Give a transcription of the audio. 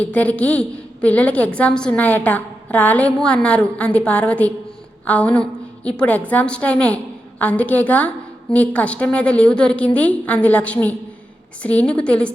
ఇద్దరికీ పిల్లలకి ఎగ్జామ్స్ ఉన్నాయట, రాలేము అన్నారు అంది పార్వతి. అవును, ఇప్పుడు ఎగ్జామ్స్ టైమే, అందుకేగా నీ కష్టం మీద లీవ్ దొరికింది అంది లక్ష్మి. శ్రీనుకు తెలిస్తే.